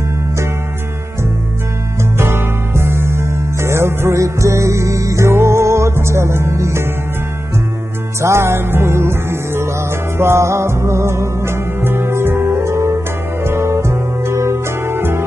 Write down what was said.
Every day you're telling me time will heal our problems.